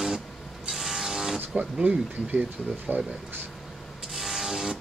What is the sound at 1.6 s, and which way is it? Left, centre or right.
Speech, right.